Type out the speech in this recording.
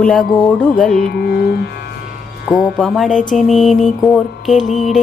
గోడుగల్గు. కోపమడచెనేని కోర్కెలీడే.